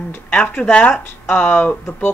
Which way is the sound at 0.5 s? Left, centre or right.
Left.